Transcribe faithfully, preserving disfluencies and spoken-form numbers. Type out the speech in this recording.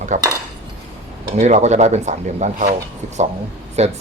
นะครับ ตรงนี้เราก็จะได้เป็นสามเหลี่ยมด้านเท่า สิบสอง เซน